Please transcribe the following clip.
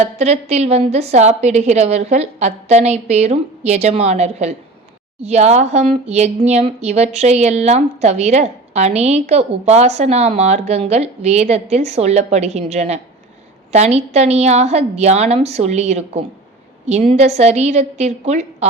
சத்திரத்தில் வந்து சாப்பிடுகிறவர்கள் அத்தனை பேரும் எஜமானர்கள். யாகம், யக்ஞம் இவற்றையெல்லாம் தவிர அநேக உபாசனா மார்க்கங்கள் வேதத்தில் சொல்லப்படுகின்றன. தனித்தனியாக தியானம் சொல்லியிருக்கும். இந்த சரீரத்திற்குள்.